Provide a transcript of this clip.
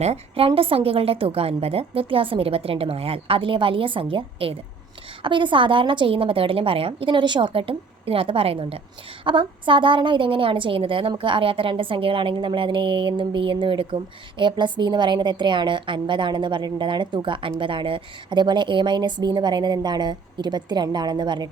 രണ്ട് സംഖ്യകളുടെ തുക 50, വ്യത്യാസം 22-മായാൽ അതിലെ വലിയ സംഖ്യ ഏത്? അപ്പോൾ ഇത് സാധാരണ ചെയ്യുന്ന മെത്തേഡിലും പറയാം, ഇതിനൊരു ഷോർട്ട് കട്ടും ഇതിനകത്ത് പറയുന്നുണ്ട്. അപ്പം സാധാരണ ഇതെങ്ങനെയാണ് ചെയ്യുന്നത്? നമുക്ക് അറിയാത്ത രണ്ട് സംഖ്യകളാണെങ്കിൽ നമ്മളതിനെ എ എന്നും ബി എന്നും എടുക്കും. A plus B എന്ന് പറയുന്നത് എത്രയാണ്? 50 ആണെന്ന് പറഞ്ഞിട്ടുണ്ട്. അതാണ് തുക 50 ആണ്. അതേപോലെ A minus B എന്ന് പറയുന്നത് എന്താണ്? 22 ആണെന്ന് പറഞ്ഞിട്ടുണ്ട്.